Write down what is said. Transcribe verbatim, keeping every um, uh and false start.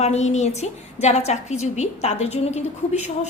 বানিয়ে নিয়েছি। যারা চাকরিজীবী তাদের জন্য কিন্তু খুবই সহজ।